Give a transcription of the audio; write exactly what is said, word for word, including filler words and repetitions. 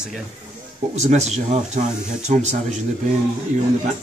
Again. What was the message at half time? You had Tom Savage in the bin, you were on the back.